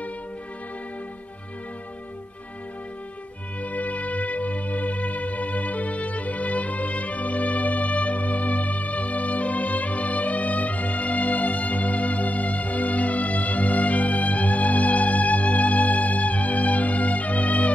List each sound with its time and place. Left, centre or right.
3.6 s music: left